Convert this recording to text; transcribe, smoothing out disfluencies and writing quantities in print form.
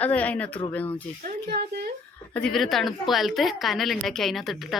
അത് അതിനെത്ര രൂപയെന്ന് ചോദിച്ചു. അത് ഇവര് തണുപ്പ് കാലത്ത് കനലുണ്ടാക്കി അതിനകത്ത് ഇട്ടിട്ട്.